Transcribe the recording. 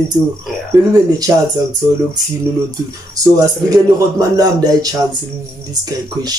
Kumele ube ne-chance, angithola ukuthini ulontu. So asinikeni ihotman lami la i-chance, this guy question.